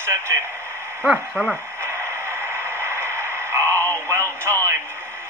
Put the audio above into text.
Ah, salah. Oh, well timed.